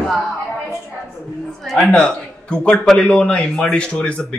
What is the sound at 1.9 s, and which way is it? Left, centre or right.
A man's voice, centre.